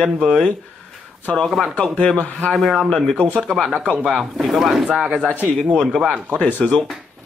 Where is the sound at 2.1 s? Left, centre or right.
Left.